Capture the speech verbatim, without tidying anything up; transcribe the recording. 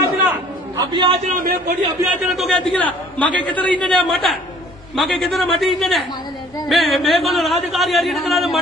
අභියාචන මේ පොඩි අභියාචන තොග ඇති කියලා මගේ ගෙදර ඉන්න නෑ මට. මගේ ගෙදර මට ඉන්න නෑ. මේ මේගොල්ලෝ රාජකාරී හරියට කළා නම්.